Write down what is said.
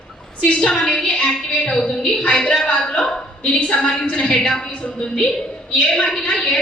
System అనేది activate అవుతుంది. హైదరాబాద్ లో దీనికి సంబంధించిన హెడ్ ఆఫీస్ ఉంటుంది. ఏ మహిళ ఏ